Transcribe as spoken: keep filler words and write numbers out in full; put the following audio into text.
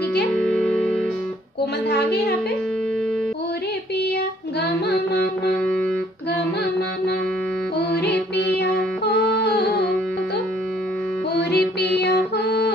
ठीक है, कोमल धागे यहाँ पे। ओरे पिया गा मा मा मा गा मा मा मा ओरे पिया हो, तो ओरे पिया हो।